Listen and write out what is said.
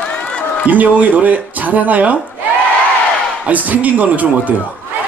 임영웅이 노래 잘하나요? 네. 아니, 생긴 거는 좀 어때요?